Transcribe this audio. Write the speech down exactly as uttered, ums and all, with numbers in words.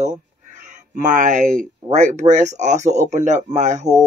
My right breast also opened up my whole.